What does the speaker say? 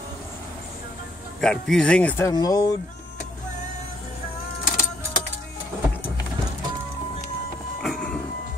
Got a few things to unload.